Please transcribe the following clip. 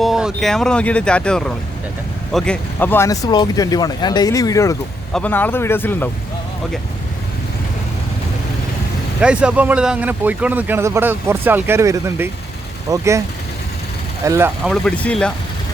Camera നോക്കിയിട്ട് ടാറ്റ പറഞ്ഞോളൂ. Okay, അപ്പോൾ അനസ് വ്ളോഗ് 21. ഞാൻ ഡെയിലി വീഡിയോ എടുക്കും. അപ്പോൾ നാളത്തെ വീഡിയോസിലുണ്ടാവും. ഓക്കെ ഗൈസ്, അപ്പോൾ നമ്മളിത് അങ്ങനെ പോയിക്കൊണ്ട് നിൽക്കുകയാണ്. ഇവിടെ കുറച്ച് ആൾക്കാർ വരുന്നുണ്ട്. ഓക്കെ, അല്ല നമ്മൾ പിടിച്ചില്ല.